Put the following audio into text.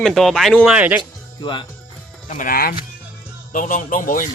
มันตัวบายนู่นมาอย่าง คือว่า ธรรมดา ต้องบอกว่า